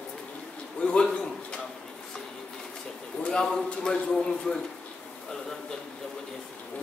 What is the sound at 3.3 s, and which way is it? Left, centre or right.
A man's voice, centre.